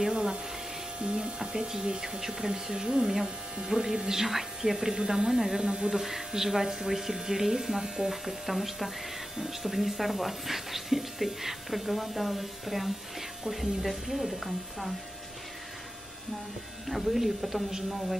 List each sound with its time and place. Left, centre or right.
0.1 s a sound: right
1.0 s speech: right
4.1 s speech: centre
5.6 s speech: right
5.9 s speech: centre
8.1 s speech: centre
16.9 s speech: centre